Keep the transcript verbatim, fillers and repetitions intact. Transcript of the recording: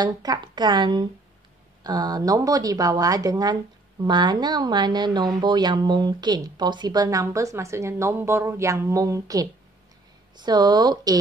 Lengkapkan uh, nombor di bawah dengan mana-mana nombor yang mungkin. Possible numbers maksudnya nombor yang mungkin. So, A.